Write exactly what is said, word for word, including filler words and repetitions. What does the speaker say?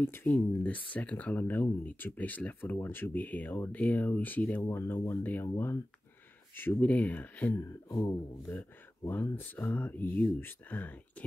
Between the second column, the only two places left for the one should be here or there. We see that one, no one there, one should be there, and all the ones are used. I can.